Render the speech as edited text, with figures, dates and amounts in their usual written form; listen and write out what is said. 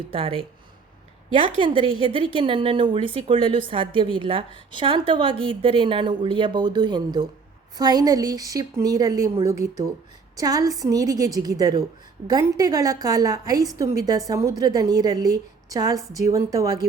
ಯಾಕೆಂದರೆ ಹೆದರಿಕೆ ನನ್ನನ್ನು ಉಳಿಸಿಕೊಳ್ಳಲು ಸಾಧ್ಯವಿಲ್ಲ, ಶಾಂತವಾಗಿ ಇದ್ದರೆ ನಾನು ಉಳಿಯಬಹುದು ಎಂದು. ಫೈನಲಿ ಶಿಪ್ ನೀರಲ್ಲಿ ಮುಳುಗಿತು. ಚಾರ್ಲ್ಸ್ ನೀರಿಗೆ ಜಿಗಿದರು. ಗಂಟೆಗಳ ಕಾಲ ಐಸ್ ತುಂಬಿದ ಸಮುದ್ರದ ನೀರಲ್ಲಿ ಚಾರ್ಲ್ಸ್ ಜೀವಂತವಾಗಿ.